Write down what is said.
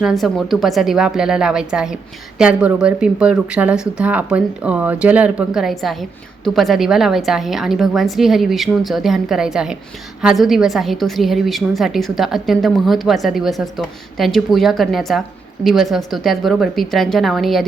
कृष्णांसमोर तुपाचा दिवा आपल्याला लावायचा आहे. त्याचबरोबर पिंपळ वृक्षाला सुद्धा आपण जल अर्पण करायचं आहे, तुपाचा दिवा लावायचा आहे आणि भगवान श्रीहरी विष्णूंचं ध्यान करायचं आहे. हा जो दिवस आहे तो श्रीहरी विष्णूंसाठी सुद्धा अत्यंत महत्त्वाचा दिवस असतो, त्यांची पूजा करण्याचा दिवस असतो. त्याचबरोबर पितरांच्या नावाने या